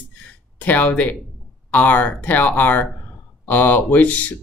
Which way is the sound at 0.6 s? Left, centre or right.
Left.